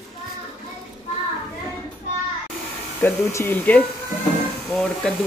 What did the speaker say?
कद्दू छील के और कद्दू।